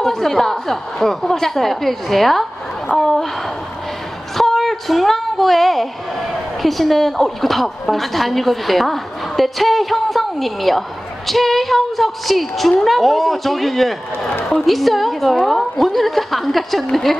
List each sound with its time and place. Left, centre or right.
0.0 s a woman's voice: centre
2.9 s a woman's voice: left
4.4 s a sound: centre
6.6 s a woman's voice: centre